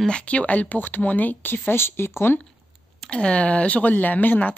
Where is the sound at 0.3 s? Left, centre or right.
Left.